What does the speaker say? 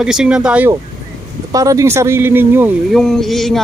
Magising na tayo. Para ding sarili ninyo, yung iingat.